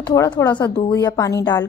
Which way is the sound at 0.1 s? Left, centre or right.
Centre.